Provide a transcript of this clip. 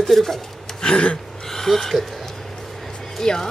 てるから。気をつけて。いいよ。